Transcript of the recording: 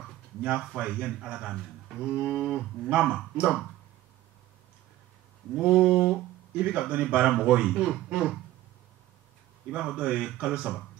N y'a fɔ a ye yanni Ala k'a minɛ n na. N k'a ma. N ko i bɛ ka dɔnni baara mɔgɔw ye. I b'a fɔ dɔw ye kalo 3.